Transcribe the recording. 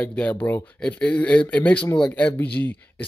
Like that, bro. If it makes him look like FBG is